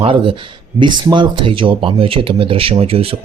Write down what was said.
માર્ગ બિસ્માર થઈ જવા પામ્યો છે. તમે દ્રશ્યમાં જોઈ શકો.